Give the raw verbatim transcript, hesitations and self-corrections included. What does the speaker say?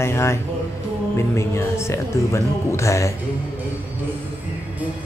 Hai, bên mình sẽ tư vấn cụ thể.